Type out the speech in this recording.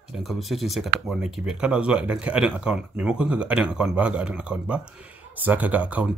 Idan ka zo setting, sai ka taɓa wannan kibiyar. Kana zuwa, idan ka adding account, maimakon ka ga adding account, ba ka ga adding account ba, za ka ga account.